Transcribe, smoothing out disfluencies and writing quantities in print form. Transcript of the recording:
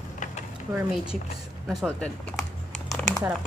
Gourmet chips na salted egg. Ang sarap.